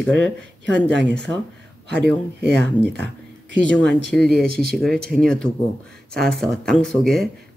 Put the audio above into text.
현장에서 활용해야 합니다. 귀중한 진리의 지식을 쟁여두고 싸서 땅속에